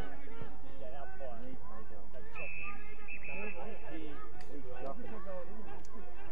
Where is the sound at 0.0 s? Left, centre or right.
Centre.